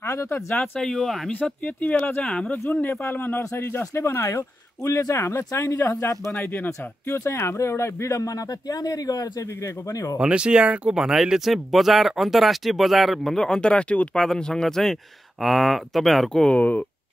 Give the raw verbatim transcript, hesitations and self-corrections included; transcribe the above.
आज त जात चाहियो हामीसँग। त्यति बेला चाहिँ हाम्रो जुन नेपालमा नर्सरी जसले बनायो उसले चाहिँ हामीलाई चाहिने जस्तो जात बनाइदिएनछ। त्यो चाहिँ हाम्रो एउटा विडम्बना त त्यहाँनिर गएर चाहिँ बिग्रेको पनि हो। भनेपछि यहाँको भनाइले चाहिँ बजार, अन्तर्राष्ट्रिय बजार भनौँ, अन्तर्राष्ट्रिय उत्पादनसँग चाहिँ तपाईँहरूको।